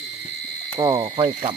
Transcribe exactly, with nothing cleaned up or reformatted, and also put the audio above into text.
ก็ค่อยกลับ